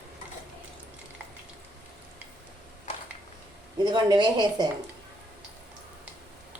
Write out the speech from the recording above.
ఇదిగోండి వేసేసాను.